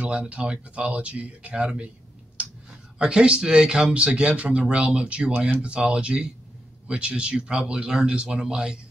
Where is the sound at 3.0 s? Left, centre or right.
Centre.